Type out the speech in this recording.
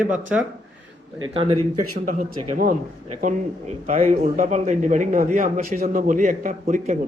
বাচ্চার কানের ইনফেকশনটা হচ্ছে, কেমন? এখন তাই উল্টাপাল্টা অ্যান্টিবায়োটিক না দিয়ে আমরা সেজন্য বলি একটা পরীক্ষা।